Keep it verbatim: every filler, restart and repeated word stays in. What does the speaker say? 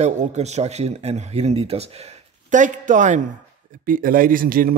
All construction and hidden details. Take time, ladies and gentlemen.